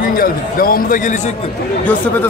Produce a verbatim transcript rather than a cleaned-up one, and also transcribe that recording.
Bugün geldik. Devamı da gelecektir. Göztepe'de.